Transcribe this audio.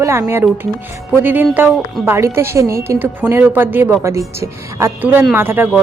বলে আমি আর উঠিনি। প্রতিদিন তাও বাড়িতে সে নেই, কিন্তু ফোনের ওপার দিয়ে বকা দিচ্ছে আর তুরন্ত মাথাটা গরম।